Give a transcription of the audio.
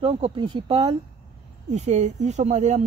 Tronco principal y se hizo madera.